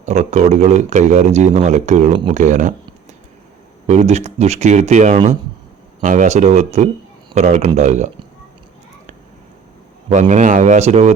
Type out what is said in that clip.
റെക്കോർഡുകൾ കൈകാര്യം ചെയ്യുന്ന മലക്കുകളും മുഖേന ഒരു ദുഷ്കീർത്തിയാണ് ആകാശലോകത്ത് ഒരാൾക്കുണ്ടാവുക. അപ്പം അങ്ങനെ ആകാശലോകത്ത്.